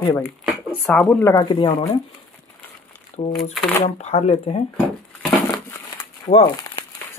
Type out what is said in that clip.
है भाई, साबुन लगा के दिया उन्होंने, तो इसको भी हम फाड़ लेते हैं। वाह।